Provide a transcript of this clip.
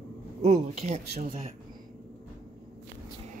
Ooh, I can't show that.